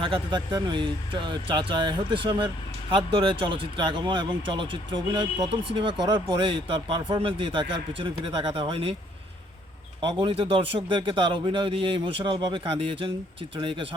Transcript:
ঢাকাতে থাকতেন। ওই চাচা এহতেশামের হাত ধরে চলচ্চিত্রে আগমন এবং চলচ্চিত্র অভিনয় প্রথম সিনেমা করার পরেই তার পারফরমেন্স দিয়ে তাকে আর পিছনে ফিরে তাকাতে হয়নি। অগণিত দর্শকদেরকে তার অভিনয় দিয়ে ইমোশনালভাবে কাঁদিয়েছেন চিত্রনায়িকা।